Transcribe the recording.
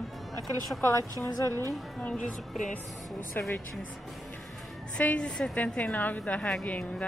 Aqueles chocolatinhos ali, não diz o preço, os sorvetinhos. R$ 6,79 da Häagen.